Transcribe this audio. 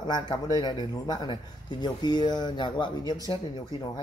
LAN cắm vào đây này để nối mạng này, thì nhiều khi nhà các bạn bị nhiễm sét thì nhiều khi nó hay.